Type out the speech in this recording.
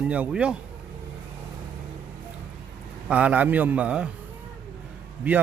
냐고요? 아, 라미 엄마. 미아.